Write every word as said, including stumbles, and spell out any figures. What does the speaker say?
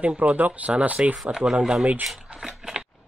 Ating product, sana safe at walang damage.